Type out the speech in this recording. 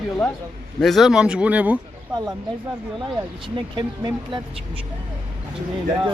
Diyorlar. Mezar mı amca bu, ne bu? Vallahi mezar diyorlar ya, içinden kemik memikler çıkmış. Değil ya.